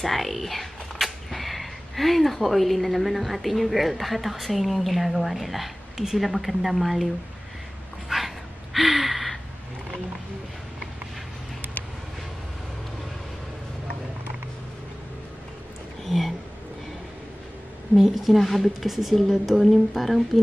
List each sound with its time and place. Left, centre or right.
0.0 s speech: centre
8.1 s dog: centre
8.7 s gasp: centre
16.0 s a sound: centre
17.9 s a woman's voice: centre
19.6 s a woman's voice: centre